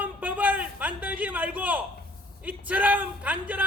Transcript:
법을 만들지 말고 이처럼 간절한.